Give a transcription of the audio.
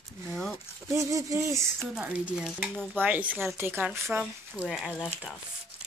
Nope. Please, please, please. Still not ready yet. Mubarak is gonna take on from where I left off.